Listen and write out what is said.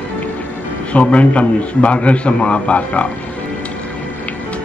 Sobrang tamis, bagay sa mga bata.